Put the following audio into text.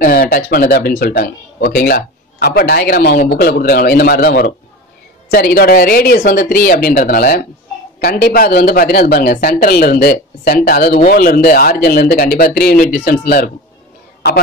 Touch பண்ணுது அப்படின்னு சொல்லிட்டாங்க. ஓகேங்களா? அப்போ டயக்ராம் அவங்க புக்கில் கொடுத்துருக்காங்க, இந்த மாதிரி தான் வரும். சரி, இதோட ரேடியஸ் வந்து 3 அப்படின்றதுனால கண்டிப்பாக அது வந்து பார்த்தீங்கன்னா அது பாருங்க, சென்ட்ரல்ல இருந்து சென்டர், அதாவது ஓல இருந்து ஆரிஜின்ல இருந்து கண்டிப்பாக 3 யூனிட் டிஸ்டன்ஸ்ல இருக்கும். அப்போ.